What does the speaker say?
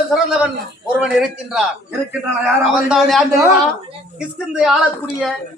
சிறந்தவன் ஒருவன் இருக்கின்றான். இருக்கின்றன. யார்? அவன் தான் யார் தெரியுமா? கிஷ்கிந்தை ஆளக்கூடிய.